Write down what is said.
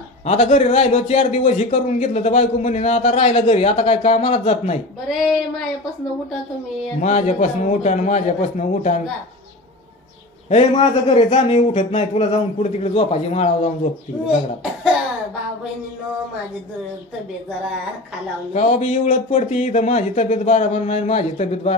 आता घरी राहिलो 4 दिवस हे करून घेतलं तर बायको म्हणे ना आता राहिला घरी, आता काय कामालाच जात नाही. बरे, माझ्यापासून उठा तुम्ही. माझ्यापासून उठान, माझ्यापासून उठान. जा. हे माझं घर आहे, जा, मी उठत नाही. तुला जाऊन कुठे तिकडे झोपायची, माळावर जाऊन झोप तिकडे दगडात. भाऊ बहिणीनो, माझी तब्येत जरा खालावली. का बी एवढत पडती इथं, माझी तब्येत बरोबर नाही, माझी तब्येत.